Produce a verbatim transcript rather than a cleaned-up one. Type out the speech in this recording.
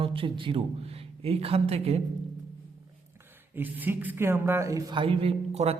হচ্ছে জিরো। এইখান থেকে এই সিক্সকে আমরা এই ফাইভে করার।